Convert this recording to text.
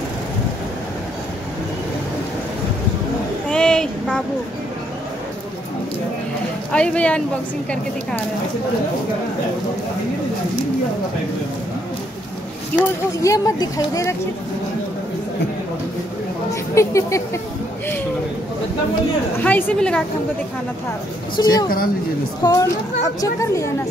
ए बाबू, अभी भैया अनबॉक्सिंग करके दिखा रहे हैं। ये मत दिखाई दे रखिए। हाँ, इसे भी लगा के हमको दिखाना था। सुनिए, चेक करा लीजिए। फोन अब चेक कर लिया ना।